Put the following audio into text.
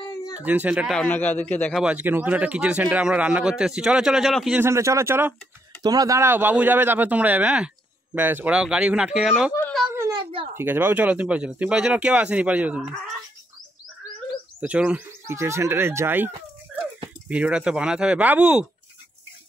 Kitchen সেন্টারটা আপনাদেরকে দেখাবো। আজকে নতুন একটা কিচেন সেন্টার আমরা রান্না করতে এসেছি। চলো চলো চলো কিচেন সেন্টার, চলো চলো। তোমরা দাঁড়াও, বাবু যাবে তারপর তোমরা যাবে। হ্যাঁ ব্যাস, ওরা গাড়ি ওখানে আটকে গেল। ঠিক আছে বাবু চলো, তুমি পালিয়ে চলো, তুমি পালিয়ে চলো, কেউ আসেনি, পালিয়ে চলো তুমি। তো চলুন কিচেন সেন্টারে যাই, ভিডিওটা তো বানাতে হবে। বাবু।